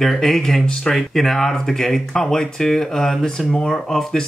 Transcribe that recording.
A game straight, you know, out of the gate. Can't wait to listen more of this.